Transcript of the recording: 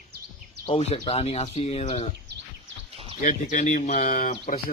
पाहू शकता. आणि अशी या ठिकाणी प्रशासन.